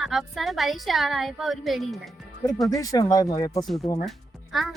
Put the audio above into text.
അവസാനം പരീക്ഷ ആറായപ്പോ ഒരു പേടിയില്ല. ഒരു പ്രതീക്ഷ ഉണ്ടായിരുന്നോ A+ കിട്ടുമെന്ന്? ആ.